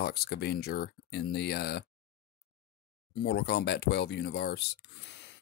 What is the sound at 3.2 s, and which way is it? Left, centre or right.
Speech, left.